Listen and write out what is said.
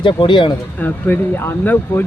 കൊടിയാണിത്. അന്ന് കൊടി.